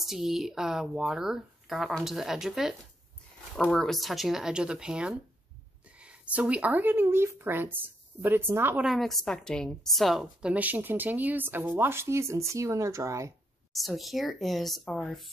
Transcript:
Water got onto the edge of it, or where it was touching the edge of the pan. So we are getting leaf prints, but it's not what I'm expecting. So the mission continues. I will wash these and see you when they're dry. So here is our